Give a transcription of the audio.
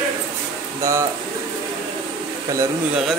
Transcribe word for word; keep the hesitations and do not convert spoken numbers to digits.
دا کلرونو دغه.